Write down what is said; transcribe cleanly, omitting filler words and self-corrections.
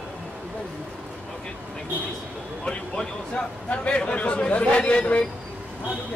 Okay, thank you. All you. Wait, wait, wait.